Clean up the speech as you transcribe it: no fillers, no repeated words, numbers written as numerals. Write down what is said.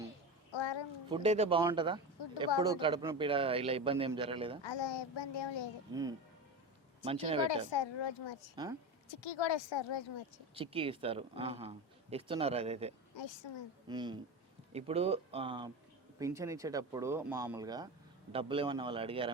వారం. ఫుడ్ అయితే బాగుంటుందా? ఫుడ్. ఎప్పుడు కడుపు నొప్పి ఇలా ఇబ్బంది ఏం జరగలేదా? అలా ఇబ్బంది ఏం లేదు. చిక్కీ కూడా మంచిగా పెట్టారు. ఇస్తారు రోజు మార్చి. ఆ? చిక్కీ కూడా ఇస్తారు రోజు మార్చి. చిక్కీ ఇస్తారు. ఆహా, ఇస్తున్నారు అదైతే. ఇస్తున్నాను. ఇప్పుడు పింఛన్ ఇచ్చేటప్పుడు మామూలుగా డబ్బులు ఏమన్నా వాళ్ళు అడిగారా?